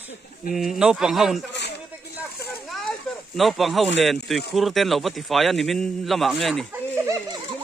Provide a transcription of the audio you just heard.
Naupang ho nen tuikhur ten lo va tifai a nimin lamah nge ni.